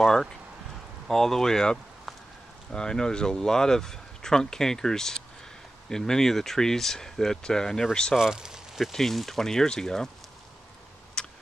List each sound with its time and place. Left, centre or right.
0.0 s speech: centre
8.2 s speech: centre
8.9 s speech: centre
11.2 s a sound: centre